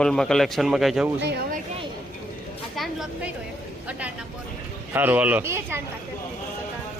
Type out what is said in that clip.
મોલમાં કલેક્શનમાં કાંઈ જવું છે? નહીં, હવે ક્યાંય નથી. આ ચાંદલો જ કર્યો એક અટાણના પોરમાં. સારું, હાલો. બે ચાંદલા કરી.